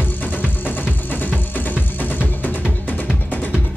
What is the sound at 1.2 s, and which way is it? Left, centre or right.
Music, left.